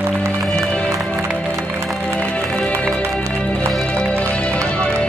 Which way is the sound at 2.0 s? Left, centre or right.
Centre.